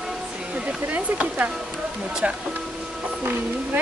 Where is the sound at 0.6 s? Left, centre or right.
Right.